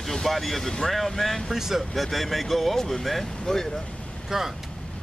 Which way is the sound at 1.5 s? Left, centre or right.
Centre.